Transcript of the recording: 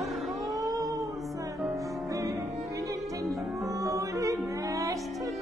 Rosen blühen in den Julinächten.